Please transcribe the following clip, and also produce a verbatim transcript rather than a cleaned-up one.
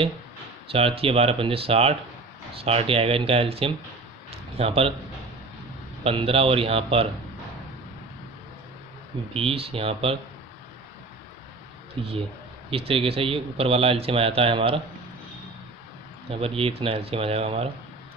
चार तिया बारह पंजे साठ, साठ ही आएगा इनका L C M. यहाँ पर पंद्रह और यहाँ पर बीस, यहाँ पर ये इस तरीके से ये ऊपर वाला L C M आ जाता है हमारा। यहाँ पर ये इतना L C M आ जाएगा हमारा।